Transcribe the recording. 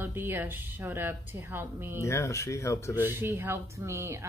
Dia showed up to help me. Yeah, she helped today. She helped me.